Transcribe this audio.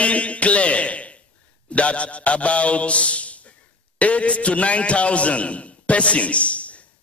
Clear that about 8,000 to 9,000 persons.